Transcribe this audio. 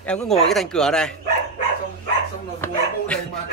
Em cứ ngồi cái thành cửa này. Xong là ruồi bâu đầy mặt.